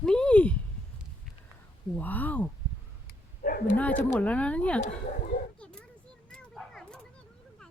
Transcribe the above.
นี่ ว้าว มันน่าจะหมดแล้วนะเนี่ย